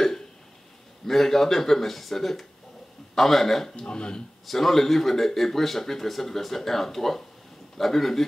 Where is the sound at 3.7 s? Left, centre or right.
Left.